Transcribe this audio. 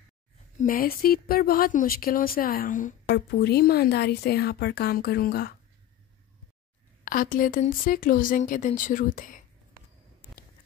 मैं इस सीट पर बहुत मुश्किलों से आया हूँ और पूरी ईमानदारी से यहाँ पर काम करूँगा। अगले दिन से क्लोजिंग के दिन शुरू थे।